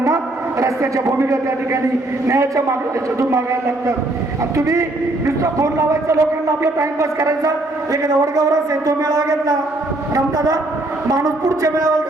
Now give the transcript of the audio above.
रस्त्याच्या भूमिका त्या ठिकाणी न्यायाच्या याच्यातून मागायला लागतात. आणि तुम्ही नुसता फोन लावायचा लोकांना, आपला टाइमपास करायचा. एखादा वडगावर असेल तो मेळावा घेतला रमदादा, माणूस पुढच्या मेळाव्याला.